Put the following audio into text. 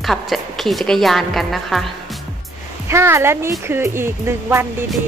ขี่จักรยานกันนะคะ ค่ะและนี่คืออีกหนึ่งวันดี